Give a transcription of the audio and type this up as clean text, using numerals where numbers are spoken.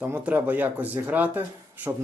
Тому треба якось зіграти, щоб